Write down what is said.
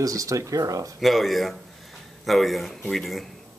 Business to take care of. No, yeah. Oh, yeah, we do.